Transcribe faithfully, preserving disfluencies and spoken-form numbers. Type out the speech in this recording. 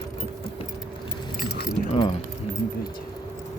O, Nie wyjdzie.